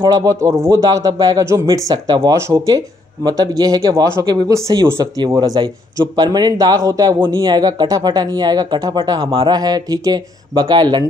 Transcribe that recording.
थोड़ा बहुत, और वो दाग धब्बा आएगा जो मिट सकता है वॉश होके, मतलब ये है कि वॉश होके बिल्कुल सही हो सकती है वो रज़ाई। जो परमानेंट दाग होता है वो नहीं आएगा, कटा फटा नहीं आएगा, कटा फटा हमारा है, ठीक है। बकाया।